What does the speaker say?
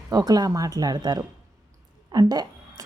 ఒకలా మాట్లాడతారు. అంటే.